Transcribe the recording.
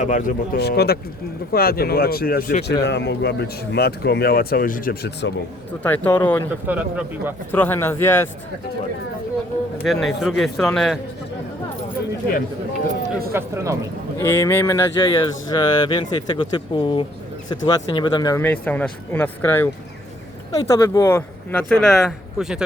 Bardzo, bo to, Szkoda, dokładnie. To była czyjaś przykre. dziewczyna, mogła być matką, miała całe życie przed sobą. Tutaj Toruń, Doktorat robiła. Trochę nas jest. Z jednej, z drugiej strony. Wiem, w gastronomii. I miejmy nadzieję, że więcej tego typu sytuacji nie będą miały miejsca u nas w kraju. No i to by było na tyle. Później też.